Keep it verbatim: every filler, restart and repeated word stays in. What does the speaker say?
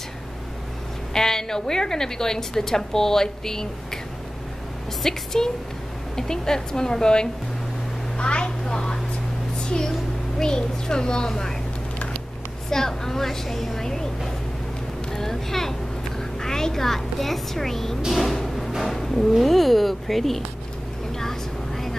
And we're gonna be going to the temple, I think, the sixteenth? I think that's when we're going. I got two rings from Walmart. So I wanna show you my rings. Okay, I got this ring. Ooh, pretty. And also I